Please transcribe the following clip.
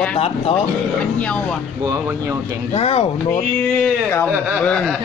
ตัดเอา มันเหี่ยวอ่ะ บ่เหี่ยว แข็งดี อ้าว โนด กำมึง